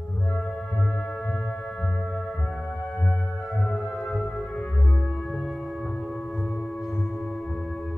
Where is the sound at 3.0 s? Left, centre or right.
Left.